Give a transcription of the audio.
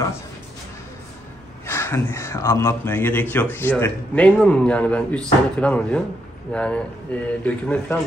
Yani anlatmaya gerek yok işte. Yok, memnunum yani, ben 3 sene falan oluyor. Yani dökülme falan.